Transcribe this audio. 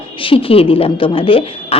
শিখিয়ে দিলাম তোমাদের।